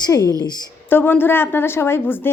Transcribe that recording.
ইলিশ। তো বন্ধুরা, আপনারা সবাই বুঝতে